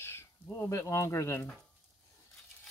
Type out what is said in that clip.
A little bit longer than